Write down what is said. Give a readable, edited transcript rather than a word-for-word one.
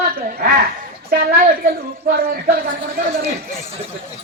తెల్లా ఎటుకెళ్ళి.